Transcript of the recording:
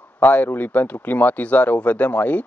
aerului pentru climatizare o vedem aici.